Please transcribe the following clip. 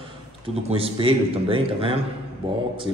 Tudo com espelho também, tá vendo? Box.